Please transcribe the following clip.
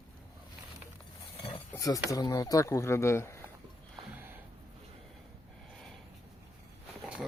Ця сторона отак виглядає.